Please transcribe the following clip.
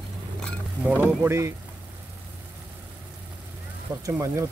മുളക് പൊടി, കുറച്ച് മഞ്ഞൾ.